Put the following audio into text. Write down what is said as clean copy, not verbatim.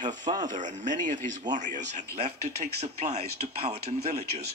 Her father and many of his warriors had left to take supplies to Powhatan villages.